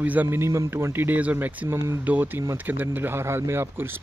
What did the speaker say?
Visa minimum 20 days और maximum 2-3 month के अंदर अंदर हर हाल में आपको।